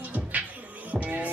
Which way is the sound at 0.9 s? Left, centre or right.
Right.